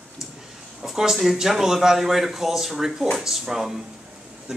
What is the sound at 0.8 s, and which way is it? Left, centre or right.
Speech, centre.